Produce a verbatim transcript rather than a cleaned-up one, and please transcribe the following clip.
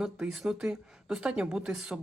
Тиснути, достатньо бути собою.